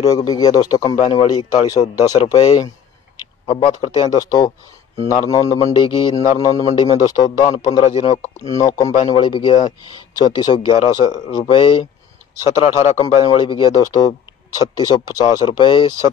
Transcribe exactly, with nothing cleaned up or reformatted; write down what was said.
एक बिकी है दोस्तों कंबाइन वाली इकतालीस सौ दस रुपये। अब बात करते हैं दोस्तों नारनौंद मंडी की। नारनौंद मंडी में दोस्तों धान पंद्रह जीरो नौ कंबाइन वाली बिकी है चौंतीस सौ ग्यारह रुपये। सत्रह अठारह कंबाइन वाली बिकी है दोस्तों छत्तीस सौ पचास रुपये।